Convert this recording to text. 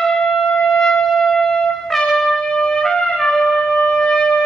(no speech)